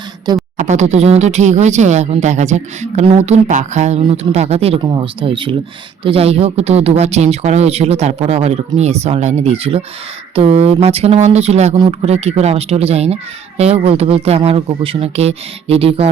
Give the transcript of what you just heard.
তো আপাতত জন্য তো ঠিক হয়েছে, এখন দেখা যাক, কারণ নতুন পাখাতে এরকম অবস্থা হয়েছিল। তো যাই হোক, তো দুবার চেঞ্জ করা হয়েছিল, তারপরে আবার এরকমই এসে অনলাইনে দিয়েছিল। তো মাঝখানে বন্ধ ছিল, এখন হুট করে কী করে আওয়াজটা হলো জানি না। যাই হোক, বলতে বলতে আমার গোপুসোনাকে রেডি করা।